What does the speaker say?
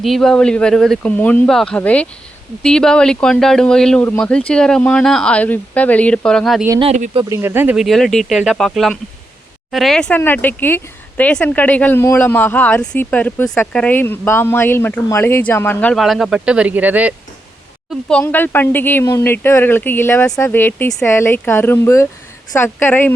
தீபாவளி வருவதற்கு முன்பாகவே தீபாவளி கொண்டாடும் வகையில் ஒரு மகிழ்ச்சிகரமான அறிவிப்பை வெளியிட போகிறாங்க. அது என்ன அறிவிப்பு அப்படிங்கிறத இந்த வீடியோவில் டீட்டெயில்டாக பார்க்கலாம். ரேஷன் அட்டைக்கு ரேஷன் கடைகள் மூலமாக அரிசி, பருப்பு, சர்க்கரை, பாமாயில் மற்றும் மளிகை ஜாமான்கள் வழங்கப்பட்டு வருகிறது. பொங்கல் பண்டிகையை முன்னிட்டு அவர்களுக்கு இலவச வேட்டி, சேலை, கரும்பு, சர்க்கரை.